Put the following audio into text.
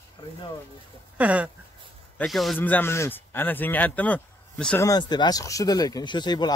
Lekin o'zimiz ham bilmaymiz. Ana senga aytdim-ku, mishiq emas deb, ash qushida lekin ushlasak bo'ladi.